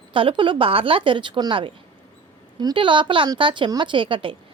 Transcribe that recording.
తలుపులు బార్లా తెరుచుకున్నవి. ఇంటి లోపల అంతా చిమ్మ చీకటి.